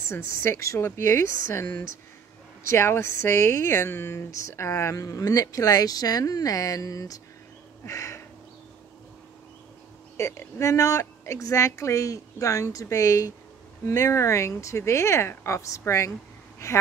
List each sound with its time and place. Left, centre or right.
0.1 s speech: left
2.7 s speech: left
7.8 s a sound: left
10.1 s speech: left